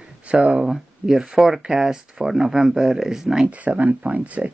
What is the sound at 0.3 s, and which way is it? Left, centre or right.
Speech, right.